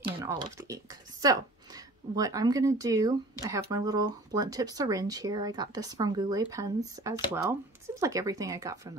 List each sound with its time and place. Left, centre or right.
0.0 s speech: centre